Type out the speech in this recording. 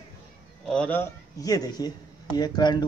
और ये देखिए, ये